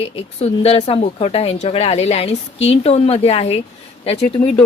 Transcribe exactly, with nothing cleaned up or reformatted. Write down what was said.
एक सुंदर असा मुखवटा यांच्याकडे आलेला आहे आणि स्किन टोन मध्ये आहे. त्याचे तुम्ही.